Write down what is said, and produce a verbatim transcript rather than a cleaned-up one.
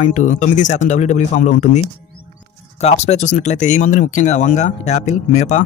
Point తొమ్మిది శాతం W W ఫామ్లో ఉంటుంది. క్రాప్ స్ప్రే చూసినట్లయితే ఈ మందుని ముఖ్యంగా వంగ, యాపిల్, మిరప.